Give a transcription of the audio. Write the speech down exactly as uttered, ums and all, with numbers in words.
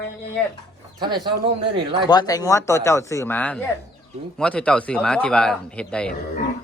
ถ้าได้เศร้านมได้นี่ไล่ บ่ใจงัวตัวเจ้าซื้อมา งัวตัวเจ้าซื้อมาที่ว่าเฮ็ดได้